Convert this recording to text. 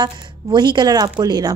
वही कलर आपको लेना।